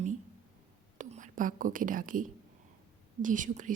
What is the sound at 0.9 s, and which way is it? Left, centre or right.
A woman's voice, right.